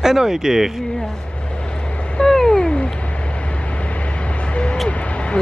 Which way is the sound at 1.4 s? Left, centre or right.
Left.